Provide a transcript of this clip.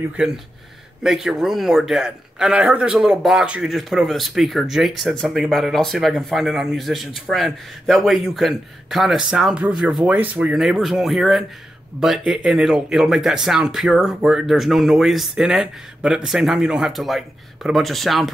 You can make your room more dead. And I heard there's a little box you can just put over the speaker. Jake said something about it. I'll see if I can find it on Musician's Friend. That way you can kind of soundproof your voice where your neighbors won't hear it, but it'll make that sound pure where there's no noise in it. But at the same time, you don't have to like put a bunch of soundproof.